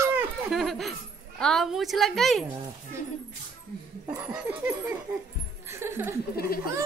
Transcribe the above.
आ मूछ लग गई।